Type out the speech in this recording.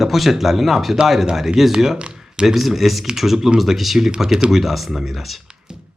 Poşetlerle ne yapıyor? Daire daire geziyor. Ve bizim eski çocukluğumuzdaki şivlik paketi buydu aslında Miraç.